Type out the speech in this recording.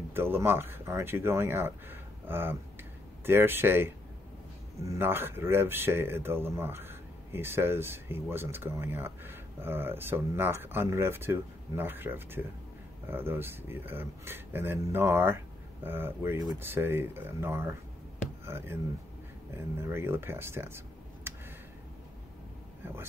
Dolamach, aren't you going out? Dershe nach revshe edolamach. He says he wasn't going out. So nach unrevtu, nach revtu. Those, and then nar, where you would say nar in the regular past tense. That was.